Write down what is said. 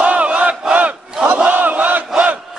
الله أكبر، الله أكبر.